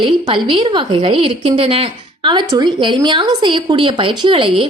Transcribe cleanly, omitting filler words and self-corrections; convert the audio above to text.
பல்வேறு வகைகள் இருக்கின்றன. அவற்றுள் எளிமையாக செய்யக்கூடிய பயிற்சிகளையே